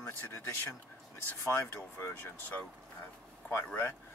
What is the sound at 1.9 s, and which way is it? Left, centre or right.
Speech, left.